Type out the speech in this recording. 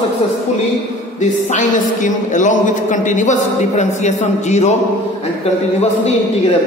Successfully this sign scheme along with continuous differentiation 0 and continuously integrable.